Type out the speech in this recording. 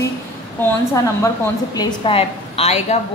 कौन सा नंबर कौन से प्लेस पर आएगा।